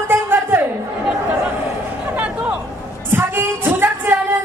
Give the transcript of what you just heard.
된 것들, 사기 조작질하는.